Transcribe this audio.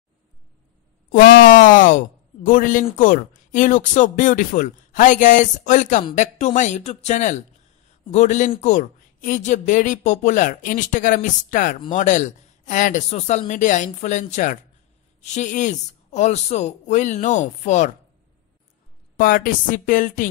Wow, Gurleen Kaur, you look so beautiful. Hi guys, welcome back to my YouTube channel. Gurleen Kaur is a very popular Instagram star, model and social media influencer. She is also well known for participating.